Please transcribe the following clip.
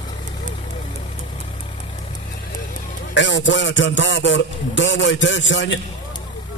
Evo pojačan tabor Doboj Tešanj.